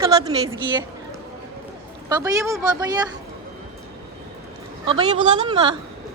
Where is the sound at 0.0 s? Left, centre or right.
Centre.